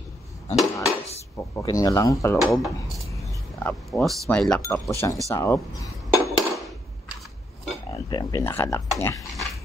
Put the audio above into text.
Ano, mga lods, pukpukin nyo lang paloob. Tapos may lock pa po siyang isa off. Ayan po yung pinaka-lock niya.